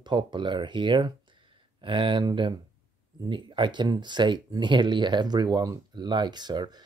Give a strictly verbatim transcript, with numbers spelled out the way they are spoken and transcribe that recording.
Popular here, and um, I can say nearly everyone likes her.